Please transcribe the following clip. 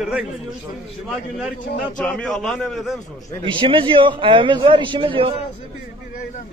Değil mi sonuçta? Cuma günleri kimden Cami Allah'ın evi değil mi sonuçta? İşimiz yok. Evimiz var, işimiz yok.